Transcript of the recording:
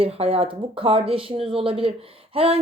Hayatı. Bu kardeşiniz olabilir. Herhangi